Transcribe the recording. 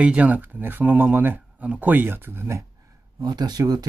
じゃなくてね、そのままね、濃いやつでね、私は。